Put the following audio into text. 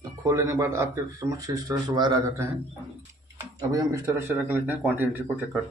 खोल लेने के बाद आपके समक्ष इस तरह से वायर आ जाते हैं। अभी हम इस तरह से रख लेते हैं, क्वांटिटी को चेक करते हैं।